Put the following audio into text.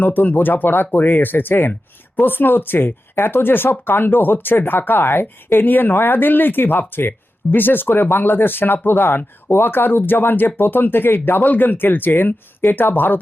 নতুন বোঝাপড়া করে এসেছেন। প্রশ্ন হচ্ছে, এত যে সব কাণ্ড হচ্ছে ঢাকায়, এ নিয়ে নয়াদিল্লি কি ভাবছে? বিশেষ করে বাংলাদেশ সেনাপ্রধান ওয়াকার উজ্জামান যে প্রথম থেকেই ডাবল গেম খেলছেন, এটা ভারত।